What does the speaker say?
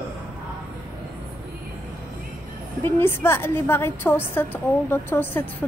بالنسبة اللي باغي toasted، all the toasted.